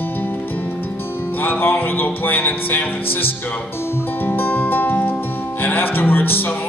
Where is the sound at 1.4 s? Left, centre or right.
Left.